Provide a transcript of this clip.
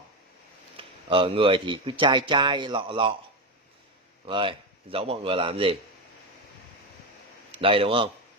Ở người thì cứ chai chai lọ lọ. Rồi, giấu mọi người làm gì? Đây đúng không?